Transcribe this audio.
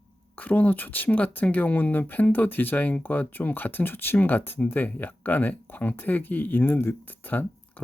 크로노 초침 같은 경우는 펜더 디자인과 좀 같은 초침 같은데 약간의 광택이 있는 듯한.